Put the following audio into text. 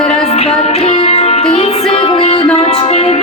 Раз, два, три, ти цеглиночку.